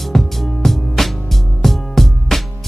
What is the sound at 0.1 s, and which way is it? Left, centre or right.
Music, centre.